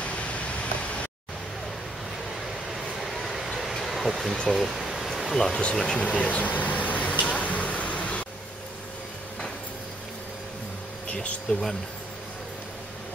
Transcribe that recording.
Hoping for a larger selection of beers. Just the one.